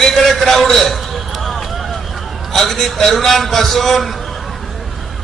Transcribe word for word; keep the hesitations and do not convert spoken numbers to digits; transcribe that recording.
सगळीकडे क्राऊड आहे, अगदी तरुणांपासून.